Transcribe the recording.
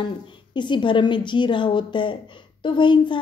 इसी भरम में जी रहा होता है, तो वह इंसान।